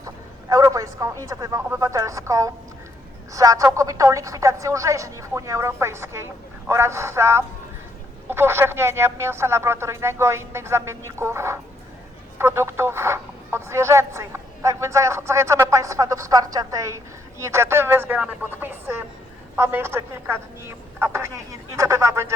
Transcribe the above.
Europejską Inicjatywą Obywatelską za całkowitą likwidację rzeźni w Unii Europejskiej oraz za upowszechnieniem mięsa laboratoryjnego i innych zamienników produktów odzwierzęcych. Tak więc zachęcamy Państwa do wsparcia tej inicjatywy, zbieramy podpisy, mamy jeszcze kilka dni, a później inicjatywa będzie